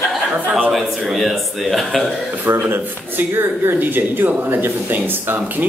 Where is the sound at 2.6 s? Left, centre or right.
Right.